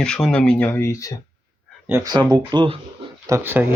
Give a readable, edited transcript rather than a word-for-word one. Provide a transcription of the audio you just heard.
Нічого не міняється. Як все було, так все і.